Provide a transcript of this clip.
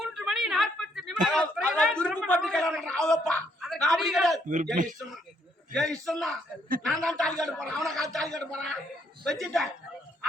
3 மணி 40 நிமிடங்கள். அவன் விருப்பப்பட்டு கல்யாணம் பண்றான். அவ வைப்பான். நான் அப்படி கிடையாது. என் இஷ்டம் தான். என் இஷ்டம் தான். நான் தான் தாலி கட்ட போறேன். அவனை தாலி கட்ட போறேன். வச்சுட்டேன்.